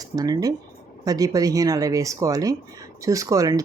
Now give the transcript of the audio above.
వేస్తున్నానండి. 10-15 అలా వేసుకోవాలి, చూసుకోవాలండి.